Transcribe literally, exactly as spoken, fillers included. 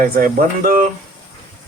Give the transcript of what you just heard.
करायचं आहे बंद.